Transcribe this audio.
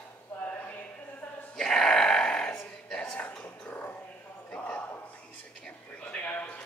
But I mean, because it's such a small Yes, that's a good girl. Take that whole piece. I can't break it.